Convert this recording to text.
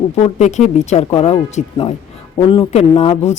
উপর দেখে বিচার করা উচিত নয়। অন্যকে না বুঝে।